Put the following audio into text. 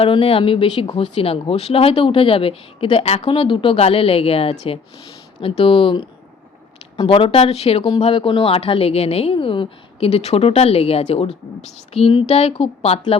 কারণে আমি বেশি ঘষছি না, ঘষলে হয়তো উঠে যাবে, কিন্তু এখনও দুটো গালে লেগে আছে। তো বড়টার সেরকমভাবে কোনো আঠা লেগে নেই, কিন্তু ছোটোটার লেগে আছে। ওর স্কিনটাই খুব পাতলা।